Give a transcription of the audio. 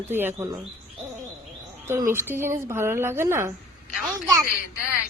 তুই এখনো? তোর মিষ্টি জিনিস ভালো লাগে না? দেখ।